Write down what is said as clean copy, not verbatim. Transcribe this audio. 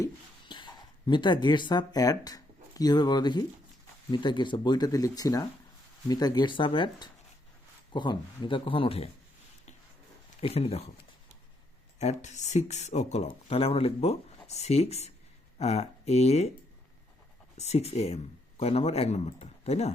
Mita gets up at কী হবে বলো দেখি? মিতা গেটস আপ, বইটাতে লিখছি না। মিতা Gates up at কখন? মিতা কখন ওঠে? এখানে দেখো, অ্যাট 6 ও ক্লক। তাহলে আমরা লিখব 6 AM। কয় নম্বর? এক নম্বরটা, তাই না?